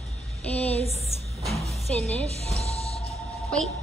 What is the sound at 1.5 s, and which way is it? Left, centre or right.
Music, centre.